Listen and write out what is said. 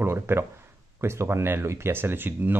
Colore, però questo pannello IPS LCD non